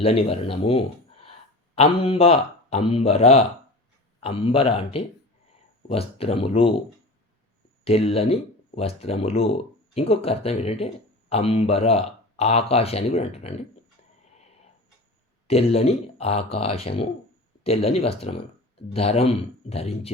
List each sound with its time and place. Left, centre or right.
0.0 s speech: left
7.9 s speech: left
15.4 s speech: left